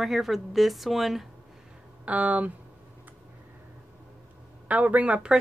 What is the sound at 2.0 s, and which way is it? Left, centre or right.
Speech, centre.